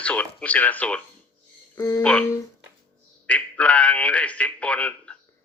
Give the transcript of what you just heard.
สูตรมันสิละสูตร พวก 10 ล่างได้ 10 บน